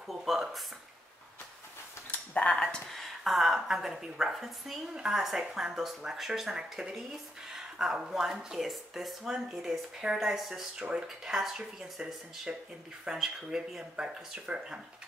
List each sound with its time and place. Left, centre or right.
0.1 s speech: centre
2.0 s a sound: left
2.5 s speech: centre
10.8 s speech: centre